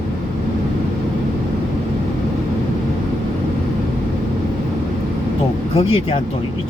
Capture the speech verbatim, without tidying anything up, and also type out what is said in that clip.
또 거기에 대한 또.